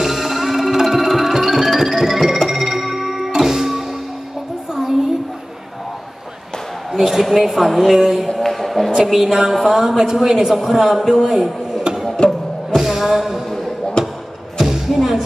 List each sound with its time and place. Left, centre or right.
0.0 s music: centre
6.9 s a woman's voice: centre
8.4 s a sound: centre
8.9 s a woman's voice: centre
12.7 s music: centre
14.0 s a sound: left
14.6 s music: centre